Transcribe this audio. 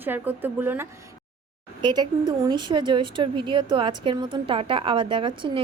Share করতে ভুলো না। এটা কিন্তু 19শে জ্যৈষ্ঠর ভিডিও। তো আজকের মতন টাটা, আবার দেখাচ্ছি।